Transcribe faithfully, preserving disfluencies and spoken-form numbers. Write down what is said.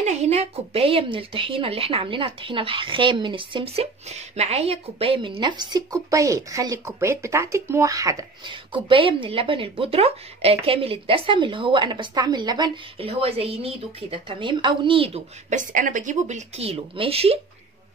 أنا هنا كوباية من الطحينه اللي إحنا عاملينها، الطحينه الخام من السمسم، معايا كوباية من نفس الكوبايات، خلي الكوبايات بتاعتك موحدة. كوباية من اللبن البودره آه كامل الدسم، اللي هو أنا بستعمل لبن اللي هو زي نيدو كده، تمام، أو نيدو بس أنا بجيبه بالكيلو، ماشي.